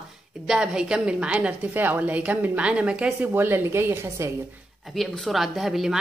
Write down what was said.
الذهب هيكمل معانا ارتفاع ولا هيكمل معانا مكاسب ولا اللي جاي خسائر؟ أبيع بسرعة الذهب اللي معايا.